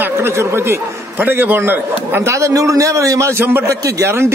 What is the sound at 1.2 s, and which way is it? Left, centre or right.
A man's voice, right.